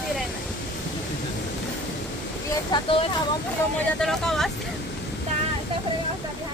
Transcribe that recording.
Sirena. Y echa todo el jabón, porque como ya te lo acabaste. Está fregado, está.